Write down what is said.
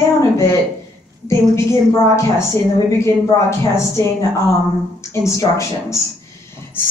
Down a bit, they would begin broadcasting. They would begin broadcasting instructions.